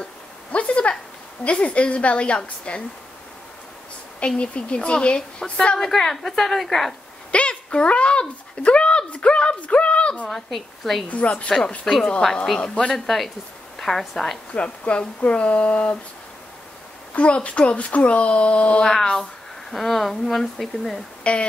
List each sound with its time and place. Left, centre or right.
0.0 s a sound: left
1.4 s speech: left
4.4 s a woman's voice: left; by 7.0 s centre
7.2 s a sound: left
10.2 s speech: centre
12.5 s speech: centre
12.9 s speech: centre
14.5 s speech: left
17.1 s speech: left
18.9 s a woman's voice: centre
21.2 s speech: left